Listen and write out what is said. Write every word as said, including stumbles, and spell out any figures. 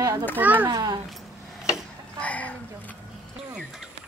ᱟᱫᱚ ᱠᱚ ᱢᱮᱱᱟ᱾